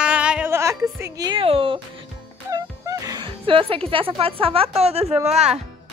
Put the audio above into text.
Eloá conseguiu! Se você quiser, você pode salvar todas, Eloá.